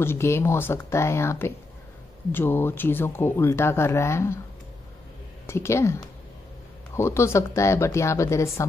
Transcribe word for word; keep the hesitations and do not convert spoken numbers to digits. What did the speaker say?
कुछ गेम हो सकता है यहाँ पे जो चीज़ों को उल्टा कर रहा है, ठीक है, हो तो सकता है, बट यहाँ पे there is some.